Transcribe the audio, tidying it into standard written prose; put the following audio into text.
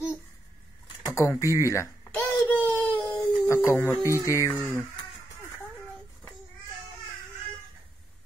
အကုန်ပြီးပြီလား။ ပြီးပြီ။ အကုန်မပြီးသေးဘူး။